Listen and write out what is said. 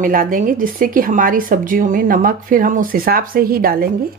मिला देंगे, जिससे कि हमारी सब्जियों में नमक फिर हम उस हिसाब से ही डालेंगे।